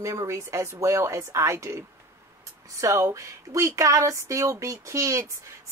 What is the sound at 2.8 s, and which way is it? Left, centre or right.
Speech, right.